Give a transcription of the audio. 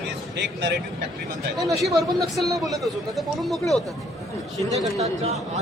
Fake narrative factory म्हणताय. नाही, नशीब अर्बन नक्सल नाही बोलत अजून, आता बोलून मोकळे होतात. शिंदे गटाच्या.